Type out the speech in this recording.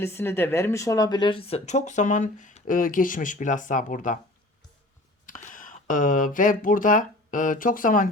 De vermiş olabilir. Çok zaman geçmiş bilhassa burada. Ve burada çok zaman.